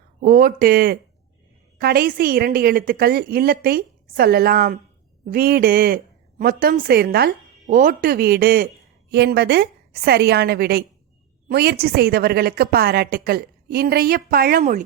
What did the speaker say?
ஓட்டு. கடைசி இரண்டு எழுத்துக்கள் இல்லத்தை சொல்லலாம். வீடு. மொத்தம் சேர்ந்தால் ஓட்டு வீடு என்பது சரியான விடை. முயற்சி செய்தவர்களுக்கு பாராட்டுக்கள். இன்றைய பழமொழி.